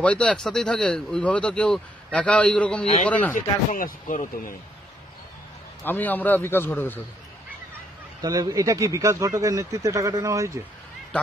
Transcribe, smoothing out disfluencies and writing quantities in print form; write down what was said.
সবাই তো একসাথেই থাকে, ওইভাবে তো কেউ একা এইরকম ইয়ে করে না। কার সঙ্গে করো তুমি? আমরা বিকাশ ঘটকের সাথে। তাহলে এটা কি বিকাশ ঘটকের নেতৃত্বে টাকাটা নেওয়া হয়েছে?